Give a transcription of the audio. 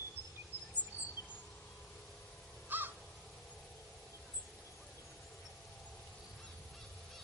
(no speech)